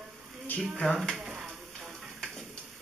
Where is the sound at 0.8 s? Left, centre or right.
Left.